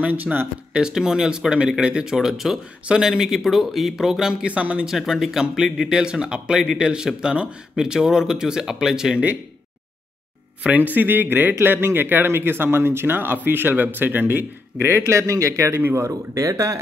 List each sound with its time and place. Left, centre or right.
0.0 s speech: right
0.7 s speech: centre
4.8 s speech: centre
10.6 s speech: centre
11.0 s a man's voice: right
14.9 s speech: right
15.7 s a man's voice: right
16.3 s speech: right